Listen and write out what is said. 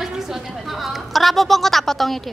Ora apa-apa, engko tak potongi dhewe.